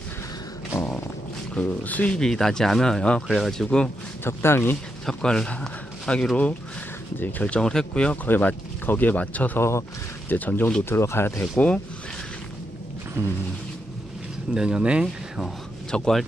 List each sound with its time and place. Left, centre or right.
1.5 s speech: left
2.1 s speech: centre
4.2 s speech: left
5.0 s speech: centre
8.3 s speech: left
9.6 s speech: left
10.3 s speech: left
10.9 s speech: left
11.5 s speech: centre
13.2 s a sound: right
14.5 s speech: centre
15.9 s speech: centre